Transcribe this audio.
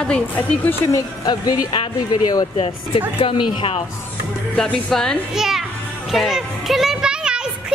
Adley, I think we should make a Adley video with this. The gummy house. Would that be fun? Yeah. Okay. Can I buy ice cream?